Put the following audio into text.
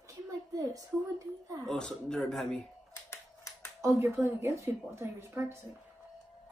Came like this. Who would do that? Oh, so they're right behind me. Oh, you're playing against people. I thought you were just practicing.